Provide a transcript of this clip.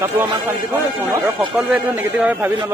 আমাৰ শান্তিপূৰ্ণ আৰু সকলোৱে এইটো নিগেটিভভাৱে ভাবি নল'ব।